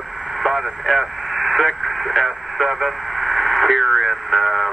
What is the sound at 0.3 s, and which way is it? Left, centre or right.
Speech, centre.